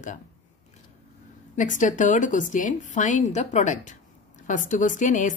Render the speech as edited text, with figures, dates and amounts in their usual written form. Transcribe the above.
Next, third question, find the product. First question, A.